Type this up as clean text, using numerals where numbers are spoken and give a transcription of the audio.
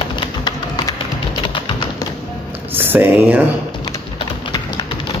Senha.